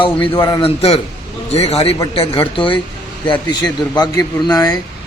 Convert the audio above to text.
उमेदवारानंतर जे खारीपट्ट्यात घडतोय ते अतिशय दुर्भाग्यपूर्ण आहे.